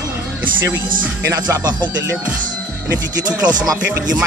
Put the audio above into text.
It's serious, and I drive a whole delirious. And if you get too close to my pimpin', you might.